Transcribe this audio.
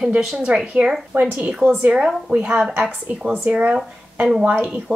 Conditions right here. When t equals 0, we have x equals 0 and y equals